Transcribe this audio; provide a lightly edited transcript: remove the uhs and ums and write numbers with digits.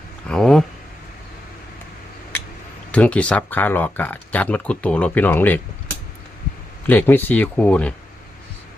เอา ถึงกี่ซับขาหลอกกะจัดมัดคุโตโลพี่น้องเลขมีสี่คู่นี่